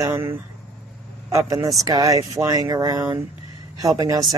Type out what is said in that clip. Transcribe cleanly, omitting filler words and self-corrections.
Them up in the sky, flying around, helping us.